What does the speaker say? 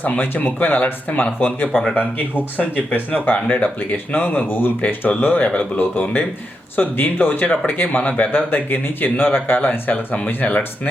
సంబంధించి ముఖ్యమైన అలర్ట్స్ని మన ఫోన్కి పొందడానికి హుక్స్ అని చెప్పేసి ఒక Android application Google play స్టోర్లో అవైలబుల్ అవుతుంది. సో దీంట్లో వచ్చేటప్పటికి మన వెదర్ దగ్గర నుంచి ఎన్నో రకాల అంశాలకు సంబంధించిన అలర్ట్స్ని.